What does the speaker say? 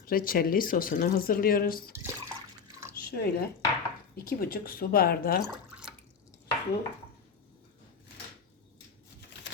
Reçelli sosunu hazırlıyoruz. Şöyle 2,5 su bardağı su.